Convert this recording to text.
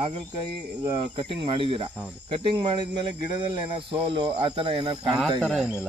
ಹಾಗಲಕಾಯಿ ಕಟಿಂಗ್ ಮಾಡಿದೀರಾ? ಹೌದು. ಕಟಿಂಗ್ ಮಾಡಿದ್ಮೇಲೆ ಗಿಡದಲ್ಲಿ ಏನಾದ್ರು ಸೋಲು ಆ ತರ ಏನಾದ್ರು ಕಾಣ್ತಾ ಆ ಥರ ಏನಿಲ್ಲ.